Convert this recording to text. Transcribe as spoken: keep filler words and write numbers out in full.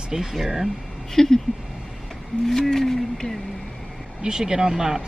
Stay here. You should get on laps.